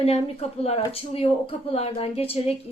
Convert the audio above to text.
Önemli kapılar açılıyor. O kapılardan geçerek.